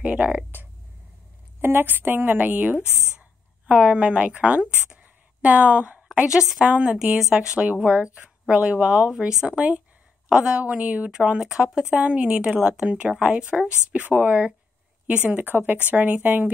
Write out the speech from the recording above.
CreatArt. The next thing that I use are my microns. Now, I just found that these actually work really well recently, although when you draw on the cup with them, you need to let them dry first before using the Copics or anything.